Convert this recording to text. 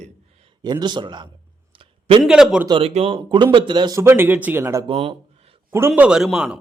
என்று சொல்லலாங்க. பெண்களை பொறுத்த வரைக்கும் குடும்பத்தில் சுப நிகழ்ச்சிகள் நடக்கும். குடும்ப வருமானம்.